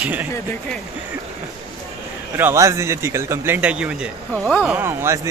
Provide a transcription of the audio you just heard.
ये देखे। अरे आवाज़ नहीं जाती, कल कंप्लेंट आएगी मुझे। हाँ, आवाज़ नहीं।